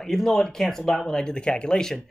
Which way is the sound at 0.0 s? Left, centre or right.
Centre.